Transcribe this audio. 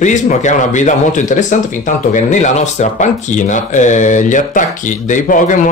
Prism, che è un'abilità molto interessante, fin tanto che nella nostra panchina gli attacchi dei Pokémon